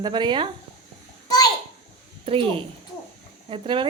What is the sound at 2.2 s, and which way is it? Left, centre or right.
A woman's voice, right.